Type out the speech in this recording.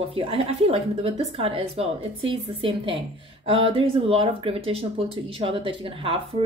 Of you. I feel like with this card as well, it says the same thing. There is a lot of gravitational pull to each other that you're going to have for